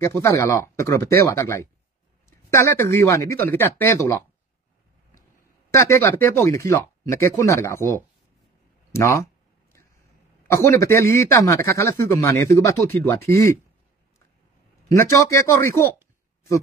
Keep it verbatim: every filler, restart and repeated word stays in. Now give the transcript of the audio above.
ကဲဖုသရကလောတကရပတဲဝါတက်လိုက် แต่และตะรีวาเนี่ยดิตอนကတဲ့တဲတော့လော แต่တဲကလာတဲပေါ်ကီနခီလောနကဲခုနာတကဟို နော် အခုနေပတဲလီတမတခါခါလာစုကမနေစုကဘထိုတီဒွာတီနချောကဲကောရီခို။